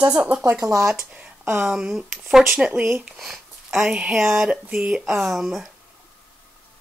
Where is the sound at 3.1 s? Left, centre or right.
Centre.